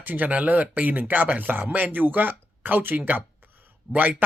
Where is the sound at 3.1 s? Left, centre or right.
Right.